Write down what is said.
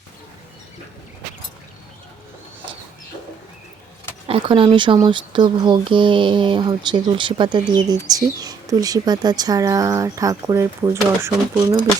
এখন আমি সমস্ত ভোগে হচ্ছে তুলসী পাতা দিয়ে দিচ্ছি। তুলসী পাতা ছাড়া ঠাকুরের পুজো অসম্পূর্ণ।